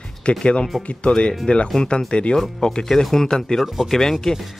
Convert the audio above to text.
Que queda un poquito de la junta anterior, o que quede junta anterior, o que vean que